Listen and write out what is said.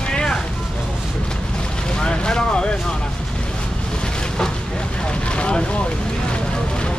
来，开当好院哈，来。